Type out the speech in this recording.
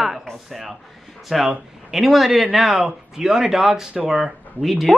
Wholesale. So anyone that didn't know, if you own a dog store, we do.